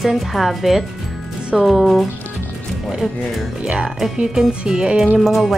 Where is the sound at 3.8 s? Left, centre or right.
Centre.